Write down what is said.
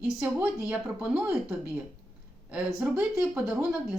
І сьогодні я пропоную тобі зробити подарунок для